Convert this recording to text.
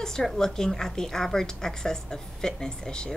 Start looking at the average excess of fitness issue.